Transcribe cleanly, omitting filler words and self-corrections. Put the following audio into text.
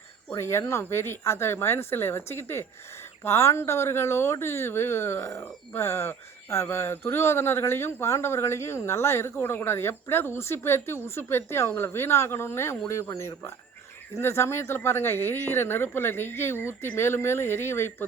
ஒரு எண்ணம், வெறி, அதை மனசில் வச்சுக்கிட்டு பாண்டவர்களோடு துரியோதனர்களையும் பாண்டவர்களையும் நல்லா இருக்க விடக்கூடாது, எப்படியாவது உசுப்பேத்தி உசுப்பேத்தி அவங்கள வீணாக்கணும்னே முடிவு பண்ணியிருப்பார். இந்த சமயத்தில் பாருங்கள், எரியிற நெருப்பில் நெய்யை ஊற்றி மேலும் மேலும் எரிய வைப்பது.